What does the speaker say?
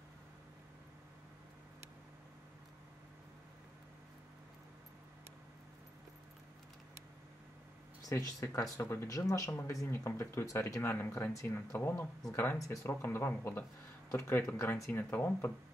Все часы Casio Baby-G в нашем магазине комплектуются оригинальным гарантийным талоном с гарантией сроком 2 года. Только этот гарантийный талон.